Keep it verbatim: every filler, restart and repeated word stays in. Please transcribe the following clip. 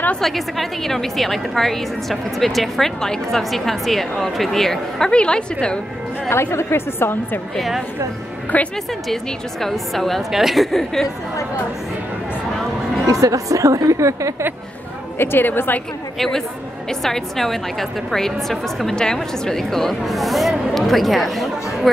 And also, like, it's the kind of thing you normally see at like the parties and stuff. It's a bit different, like, because obviously you can't see it all through the year. I really liked it though. I liked all the Christmas songs and everything. Yeah, it's good. Christmas and Disney just goes so well together. This is like us. Snow. You still got snow everywhere. It did. It was like, it was, it started snowing like as the parade and stuff was coming down, which is really cool. But yeah, we're